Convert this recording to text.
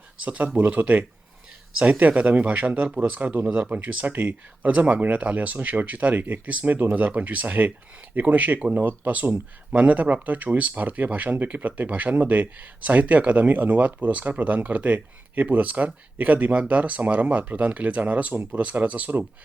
सत्रात बोलत होते. साहित्य अकादमी भाषांतर पुरस्कार 2025साठी अर्ज मागविण्यात आले असून शेवटची तारीख 31 मे 2025 आहे. 1989पासून मान्यताप्राप्त 24 भारतीय भाषांपैकी प्रत्येक भाषांमध्ये साहित्य अकादमी अनुवाद पुरस्कार प्रदान करते. हे पुरस्कार एका दिमाखदार समारंभात प्रदान केले जाणार असून पुरस्काराचं स्वरूप.